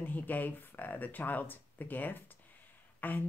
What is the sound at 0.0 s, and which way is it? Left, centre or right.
Speech, left.